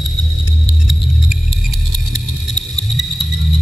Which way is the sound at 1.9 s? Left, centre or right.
Left.